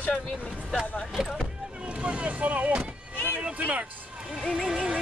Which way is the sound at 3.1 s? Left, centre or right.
Left.